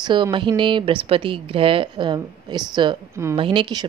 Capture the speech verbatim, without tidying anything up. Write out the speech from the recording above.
महीने बृहस्पति ग्रह इस महीने की शुरुआत।